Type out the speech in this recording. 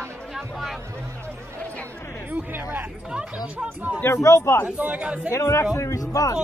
You can't rap. They're robots. They don't actually respond.